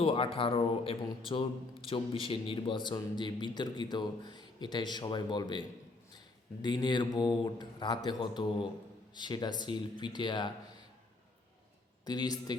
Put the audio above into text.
18 এবং 24-এর নির্বাচন যে বিতর্কিত, এটাই সবাই বলবে। দিনের ভোট রাতে হতো, সেটা সিল পিটিয়া 30 থেকে।